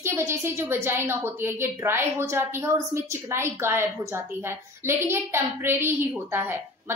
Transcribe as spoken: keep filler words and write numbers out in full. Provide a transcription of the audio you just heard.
इसकी वजह से जो वजाइना होती है ये ड्राई हो जाती है और उसमें चिकनाई गायब हो जाती है, लेकिन ये टेम्परेरी ही होता है।